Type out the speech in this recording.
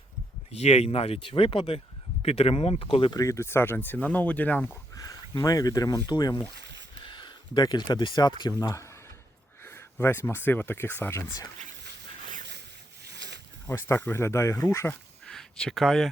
Є й навіть випади під ремонт, коли приїдуть саджанці на нову ділянку, ми відремонтуємо декілька десятків на весь масив таких саджанців. Ось так виглядає груша. Чекає.